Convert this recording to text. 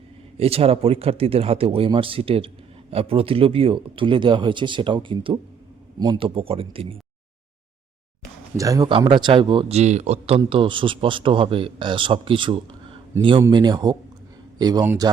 এছাড়া পরীক্ষার্থীদের হাতে ওএমআর শিটের প্রতিলিপিও তুলে দেওয়া হয়েছে, সেটাও কিন্তু মন্তব্য করেন তিনি। যাই হোক, আমরা চাইব যে অত্যন্ত সুস্পষ্টভাবে সব কিছু নিয়ম মেনে হোক এবং।